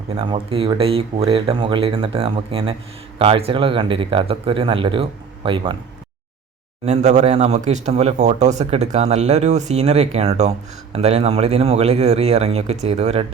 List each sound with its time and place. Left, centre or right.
0.1 s speech: right
6.8 s speech: right